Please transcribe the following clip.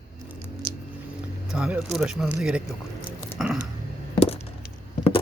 Tamiratla uğraşmanıza gerek yok.